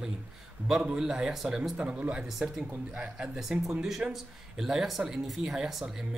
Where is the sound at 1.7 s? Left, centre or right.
Right.